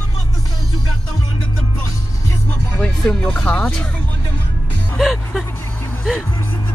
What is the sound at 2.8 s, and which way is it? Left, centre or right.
Speech, centre.